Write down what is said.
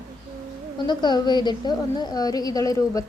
ഒന്ന് കർവ് ചെയ്തിട്ട് ഒന്ന് ഒരു ഇതള രൂപത്തിൽ.